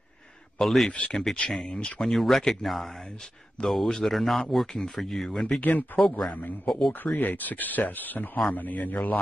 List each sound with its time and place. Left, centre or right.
0.6 s speech: centre
0.9 s speech: left
2.0 s a man's voice: centre
5.6 s speech: left
5.9 s a man's voice: centre
6.3 s speech: left